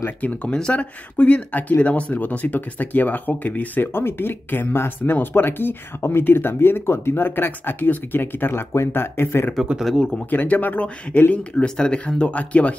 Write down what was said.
Aquí en comenzar. Muy bien, aquí le damos en el botoncito que está aquí abajo que dice omitir. ¿Qué más tenemos por aquí? Omitir también, continuar, cracks, aquellos que quieran quitar la cuenta FRP o cuenta de Google, como quieran llamarlo, el link lo estaré dejando aquí abajito.